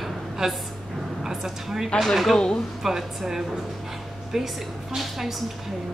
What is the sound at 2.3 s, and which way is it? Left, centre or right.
Speech, centre.